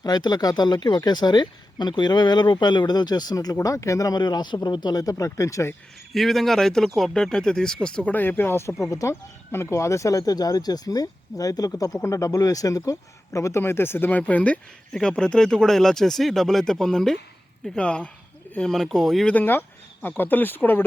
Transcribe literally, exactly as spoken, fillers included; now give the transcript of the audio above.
రైతుల ఖాతాల్లోకి ఒకేసారి మనకు ఇరవై వేల రూపాయలు విడుదల చేస్తున్నట్లు కూడా కేంద్ర మరియు రాష్ట్ర ప్రభుత్వాలు అయితే ప్రకటించాయి. ఈ విధంగా రైతులకు అప్డేట్ అయితే తీసుకొస్తూ కూడా ఏపీ రాష్ట్ర ప్రభుత్వం మనకు ఆదేశాలు అయితే జారీ చేసింది. రైతులకు తప్పకుండా డబ్బులు వేసేందుకు ప్రభుత్వం అయితే సిద్ధమైపోయింది. ఇక ప్రతి రైతు కూడా ఇలా చేసి డబ్బులు అయితే పొందండి. ఇక మనకు ఈ విధంగా ఆ కొత్త లిస్ట్ కూడా.